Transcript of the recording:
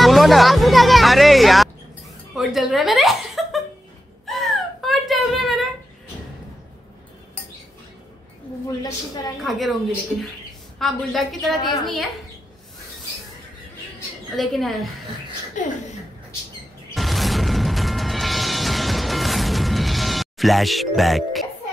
बोलो ना। अरे यार होठ जल रहे हैं मेरे, होठ जल रहे हैं मेरे। बुलडक की तरह खा के रहूंगी लेकिन। हाँ बुलडक की तरह तेज नहीं है लेकिन है। Flashback.